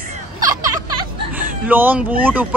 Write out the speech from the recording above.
Long boot ऊपर।